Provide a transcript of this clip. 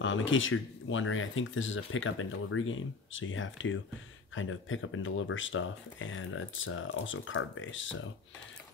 In case you're wondering, I think this is a pick up and delivery game, so you have to kind of pick up and deliver stuff, and it's also card-based. So